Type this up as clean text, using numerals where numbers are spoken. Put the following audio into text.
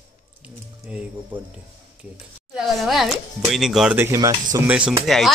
यहीको birthday cake. बहिनी घरदेखि मासु सुँग्दै सुँग्दै।